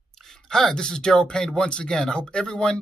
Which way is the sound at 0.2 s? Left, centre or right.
Centre.